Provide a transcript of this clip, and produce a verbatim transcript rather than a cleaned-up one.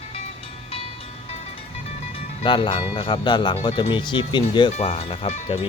ด้านหลังนะครับ ด้านหลังก็จะมีขี้ปิ้นเยอะกว่านะครับ จะมี